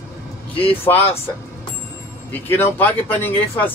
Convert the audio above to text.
Que faça. E que não pague para ninguém fazer.